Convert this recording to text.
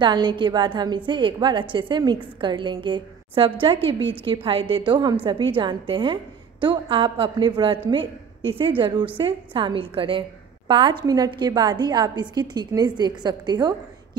डालने के बाद हम इसे एक बार अच्छे से मिक्स कर लेंगे। सब्जा के बीज के फ़ायदे तो हम सभी जानते हैं, तो आप अपने व्रत में इसे ज़रूर से शामिल करें। 5 मिनट के बाद ही आप इसकी थिकनेस देख सकते हो।